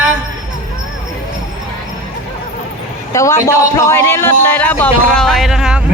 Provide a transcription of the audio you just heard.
แต่ว่าบ่อพลอยได้ลดเลยนะบ่อพลอยนะครับ